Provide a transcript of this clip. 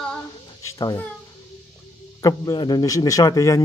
Tsis tau yom. Nws sau tias yog.